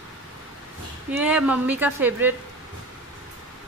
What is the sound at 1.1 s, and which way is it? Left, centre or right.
A woman's voice, centre.